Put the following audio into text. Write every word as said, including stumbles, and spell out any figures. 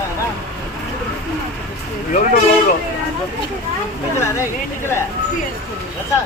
ఎవరు?